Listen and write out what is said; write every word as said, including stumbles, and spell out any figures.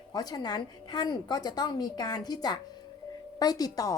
เพราะฉะนั้นท่านก็จะต้องมีการที่จะ ไปติดต่อ